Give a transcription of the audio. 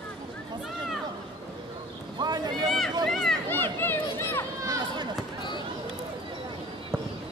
Ваня, левую кнопку. Вынос, вынос.